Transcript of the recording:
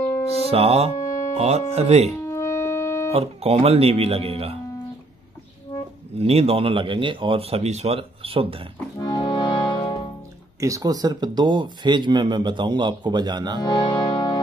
सा और रे, और कोमल नी भी लगेगा, नी दोनों लगेंगे और सभी स्वर शुद्ध हैं। इसको सिर्फ दो फेज में मैं बताऊंगा आपको बजाना।